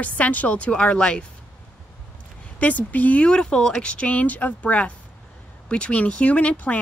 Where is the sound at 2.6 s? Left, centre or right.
Centre.